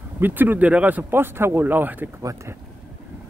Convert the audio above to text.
밑으로 내려가서 버스 타고 올라와야 될 것 같아.